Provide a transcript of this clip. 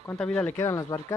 ¿Cuánta vida le quedan las barricadas?